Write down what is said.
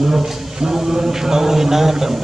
Tôi na.